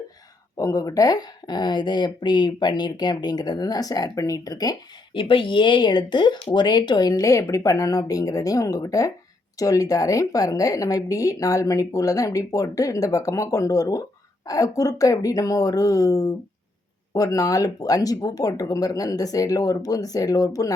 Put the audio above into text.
உங்கள்கிட்ட இதை எப்படி பண்ணியிருக்கேன் அப்படிங்கிறத தான் ஷேர் பண்ணிகிட்ருக்கேன். இப்போ ஏ எழுத்து ஒரே டொயின்லேயே எப்படி பண்ணணும் அப்படிங்கிறதையும் உங்கள்கிட்ட சொல்லித்தரேன். பாருங்கள், நம்ம இப்படி 4 மணி பூவில் தான் இப்படி போட்டு இந்த பக்கமாக கொண்டு வருவோம். குறுக்க எப்படி நம்ம ஒரு 4 பூ 5 பூ போட்டிருக்கோம் பாருங்கள். இந்த சைடில் ஒரு பூ, இந்த சைடில் ஒரு பூ.